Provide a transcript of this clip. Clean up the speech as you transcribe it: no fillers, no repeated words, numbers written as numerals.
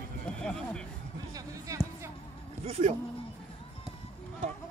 崩すよ。